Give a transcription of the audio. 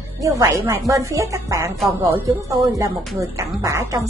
Như vậy mà bên phía các bạn còn gọi chúng tôi là một người cặn bã trong.